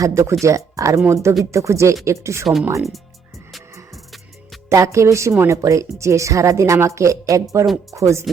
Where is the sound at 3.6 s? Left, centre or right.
Right.